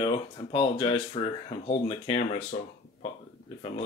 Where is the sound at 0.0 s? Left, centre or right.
Centre.